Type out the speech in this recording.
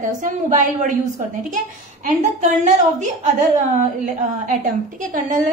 है, उसे हम mobile word use करते हैं, ठीक है। And the kernel of the other atom, ठीक है, कर्नल।